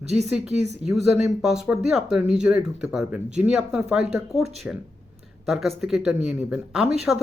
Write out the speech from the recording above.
GC keys, user name, password দিয়ে আপনারা নিজেরাই ঢুকতে পারবেন। যিনি আপনার ফাইলটা করছেন তার কাছ থেকে এটা নিয়ে নেবেন। আমি সাধারণত